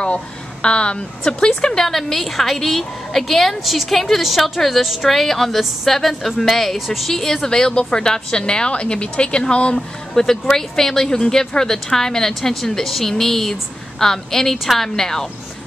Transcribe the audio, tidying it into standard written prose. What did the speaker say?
So please come down and meet Heidi. Again, she came to the shelter as a stray on the 7th of May, so she is available for adoption now and can be taken home with a great family who can give her the time and attention that she needs anytime now.